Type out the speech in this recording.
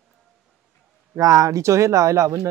Gà đi chơi hết là vẫn.